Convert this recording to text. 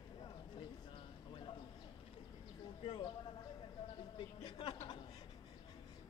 Ulit, away lang. Girl. Intik.